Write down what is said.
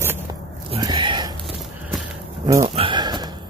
Okay. Well,